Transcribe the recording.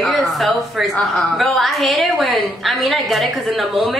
Yourself first. Bro, I hate it when, I mean, I get it because in the moment,